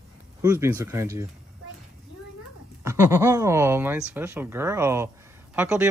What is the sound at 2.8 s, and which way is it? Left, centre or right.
Speech, centre.